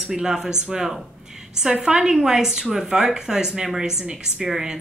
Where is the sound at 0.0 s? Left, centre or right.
Centre.